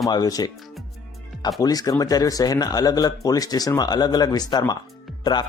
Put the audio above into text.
આવ્યો છે. આ પોલીસ કર્મચારીઓ શહેરના અલગ અલગ પોલીસ સ્ટેશનમાં અલગ અલગ વિસ્તારમાં ટ્રાફિક.